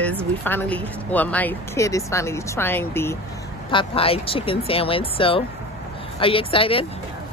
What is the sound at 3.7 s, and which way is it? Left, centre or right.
Speech, centre.